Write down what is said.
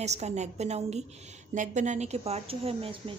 इसका नेक बनाऊंगी। नेक बनाने के बाद जो है मैं इसमें।